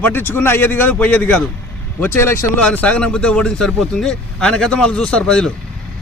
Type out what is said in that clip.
పట్టించుకున్నా అయ్యేది కాదు, పోయేది కాదు. వచ్చే ఎలక్షన్లో ఆయన సాగనంపితే ఓడించి సరిపోతుంది. ఆయన గతం వాళ్ళు చూస్తారు ప్రజలు.